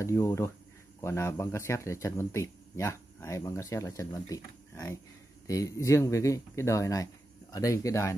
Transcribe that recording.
Radio thôi. Còn băng cassette là Trần Văn Tịt nhá. Đấy, băng cassette là Trần Văn Tịt. Đấy. Thì riêng về cái đời này, ở đây cái đài.